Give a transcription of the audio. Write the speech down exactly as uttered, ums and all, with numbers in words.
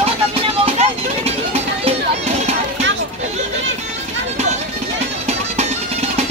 Camina.